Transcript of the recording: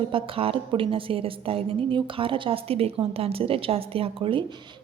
ಸ್ವಲ್ಪ ಖಾರದ ಪುಡಿನ ಸೇರಿಸ್ತಾ ಇದ್ದೀನಿ. ನೀವು ಖಾರ ಜಾಸ್ತಿ ಬೇಕು ಅಂತ ಅನಿಸಿದ್ರೆ ಜಾಸ್ತಿ ಹಾಕ್ಕೊಳ್ಳಿ.